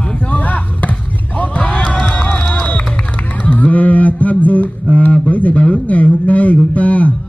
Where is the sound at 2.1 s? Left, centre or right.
Left.